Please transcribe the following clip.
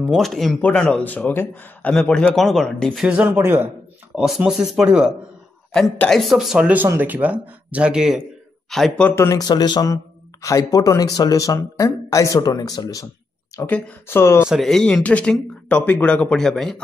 Most important also, okay? ଆମେ ପଢ଼ିବା କ'ଣ କ'ଣ? ଡିଫ୍ୟୁଜନ୍ ପଢ଼ିବା, ଅସ୍ମୋସିସ୍ ପଢ଼ିବା and types of solution ଦେଖିବା, ଯାହାକି hypertonic solution, hypotonic solution and isotonic solution, okay? So sorry, ଏଇ ଇଣ୍ଟରେଷ୍ଟିଂ ଟପିକ୍ ଗୁଡ଼ାକ ପଢ଼ିବା ପାଇଁ।